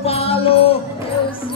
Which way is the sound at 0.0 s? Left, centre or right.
Centre.